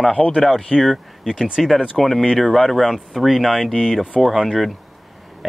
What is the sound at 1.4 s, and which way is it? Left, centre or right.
Speech, centre.